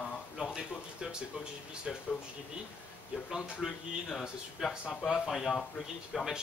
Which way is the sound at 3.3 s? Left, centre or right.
Centre.